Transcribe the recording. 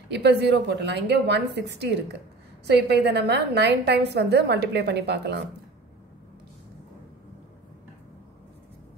இப்போ 0 போட்டலாம். இங்கே 160 இருக்குது. ஸோ இப்போ இதை நம்ம 9 டைம்ஸ் வந்து மல்டிப்ளை பண்ணி பார்க்கலாம்.